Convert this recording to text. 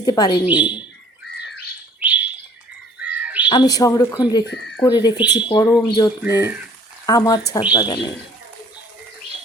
পারেননি। আমি সংরক্ষণ করে রেখেছি পরম যত্নে আমার ছাদ বাগানে।